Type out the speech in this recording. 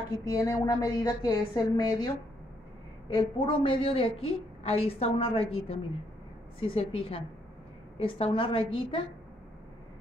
Aquí tiene una medida que es el medio, el puro medio de aquí, ahí está una rayita, miren, si se fijan, está una rayita.